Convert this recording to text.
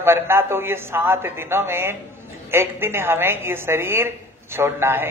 मरना तो ये 7 दिनों में एक दिन हमें ये शरीर छोड़ना है।